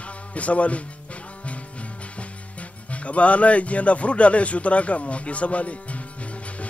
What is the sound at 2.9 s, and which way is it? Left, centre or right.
Speech, left.